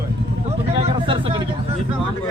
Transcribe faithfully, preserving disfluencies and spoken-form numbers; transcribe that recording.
तुम्ही काय करा, सरसकट घ्या.